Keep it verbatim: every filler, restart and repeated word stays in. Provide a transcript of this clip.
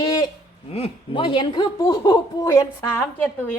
อืม บ่เห็นคือปูปูเห็นสามเจตุย